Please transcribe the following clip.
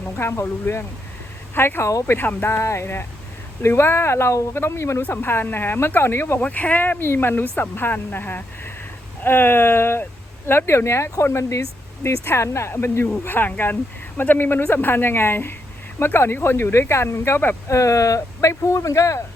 ตรงข้ามเขารู้เรื่อง ให้เขาไปทำได้นะ หรือว่าเราก็ต้องมีมนุษยสัมพันธ์นะคะเมื่อก่อนนี้ก็บอกว่าแค่มีมนุษยสัมพันธ์นะคะ เออแล้วเดี๋ยวนี้คนมัน distance อ่ะมันอยู่ห่างกัน มันจะมีมนุษยสัมพันธ์ยังไง เมื่อก่อนนี้คนอยู่ด้วยกันก็แบบเออไม่พูดมันก็